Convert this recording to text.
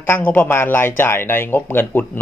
ตั้งงบประมาณรายจ่ายในงบเงินอุดหนุน